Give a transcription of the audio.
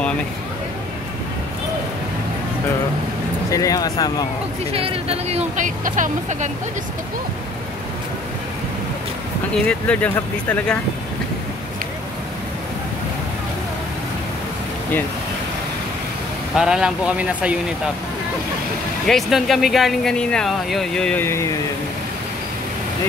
Kami. So, sila yung kasama ko. Pag si Cheryl talaga yung kasama sa ganito, Diyos ko po. Ang init, Lord, ang hapdi talaga. Yan. Para lang po kami nasa unit up. Guys, doon kami galing kanina. Oh. Yun.